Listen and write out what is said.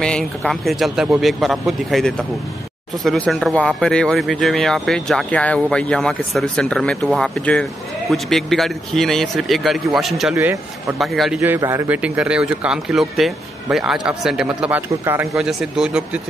मैं इनका काम कैसे चलता है वो भी एक बार आपको दिखाई देता हूँ। तो सर्विस सेंटर वहाँ पर है और मैं जो यहाँ पे जाके आया हूँ भाई यामाहा के सर्विस सेंटर में, तो वहाँ पे जो है कुछ भी एक भी गाड़ी थी नहीं है, सिर्फ एक गाड़ी की वॉशिंग चालू है और बाकी गाड़ी जो है बाहर वेटिंग कर रहे हैं। वो जो काम के लोग थे भाई आज एब्सेंट है, मतलब आज कोई कारण की वजह से दो लोग थे।